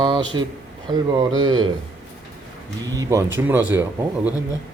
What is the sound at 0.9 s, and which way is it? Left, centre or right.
Mantra, centre.